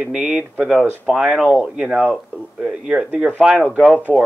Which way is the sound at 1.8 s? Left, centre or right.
Right.